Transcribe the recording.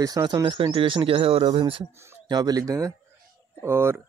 इस तरह से हमने इसका इंटीग्रेशन किया है और अब हम इसे यहाँ पे लिख देंगे। और।